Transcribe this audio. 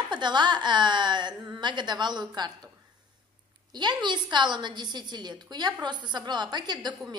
Подала на годовалую карту. Я не искала на десятилетку, я просто собрала пакет документов.